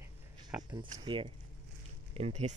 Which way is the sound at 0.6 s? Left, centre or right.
Centre.